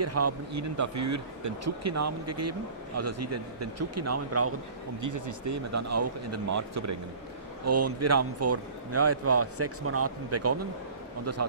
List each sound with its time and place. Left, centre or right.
0.0 s a man's voice: right
5.0 s a man's voice: right